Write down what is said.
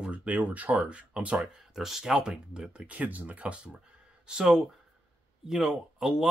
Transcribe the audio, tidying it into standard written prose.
They overcharge. I'm sorry, they're scalping the kids and the customer. So, you know, a lot.